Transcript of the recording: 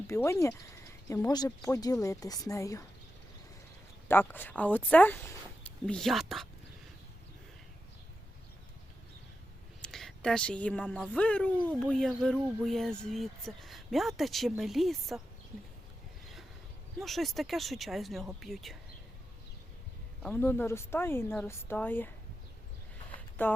Піонія і може поділитись нею. Так, а оце м'ята. Теж її мама вирубує, вирубує звідси. М'ята чи меліса. Ну, щось таке, що чай з нього п'ють. А воно наростає і наростає.